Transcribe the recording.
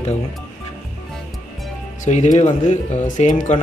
ஆகும். ஸோ இதுவே வந்து சேம் கார்டு.